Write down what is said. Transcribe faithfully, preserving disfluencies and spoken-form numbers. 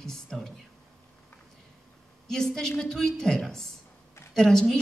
Historia. Jesteśmy tu i teraz. Teraźniejszość.